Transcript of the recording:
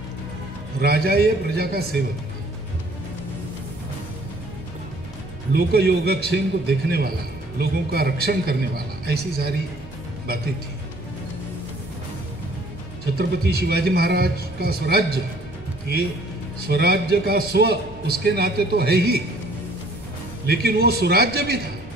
राजा ये प्रजा का सेवक, लोक योगक्षेम को देखने वाला, लोगों का रक्षण करने वाला, ऐसी सारी बातें थी। छत्रपति शिवाजी महाराज का स्वराज्य, ये स्वराज्य का स्व उसके नाते तो है ही, लेकिन वो सुराज्य भी था।